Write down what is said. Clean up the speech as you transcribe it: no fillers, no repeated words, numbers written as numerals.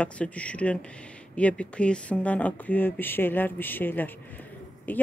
Saksı düşürüyorsun ya bir kıyısından akıyor, bir şeyler bir şeyler.